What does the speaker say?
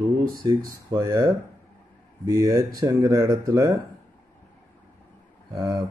26 square பிஹெச்ங்கிற இடத்துல.